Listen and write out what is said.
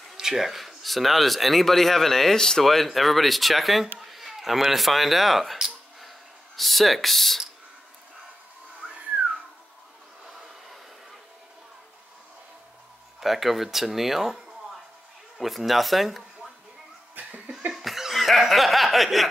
Check. So now does anybody have an ace? The way everybody's checking? I'm going to find out. 6. Back over to Neil with nothing.